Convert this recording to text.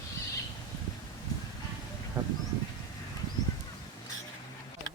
ครับ